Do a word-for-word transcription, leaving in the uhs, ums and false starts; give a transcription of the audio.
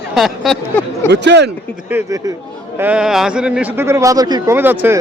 বুঝছেন? জি, জি। হ্যাঁ, হাসিনা নিষিদ্ধ করে বাজার কি কমে যাচ্ছে?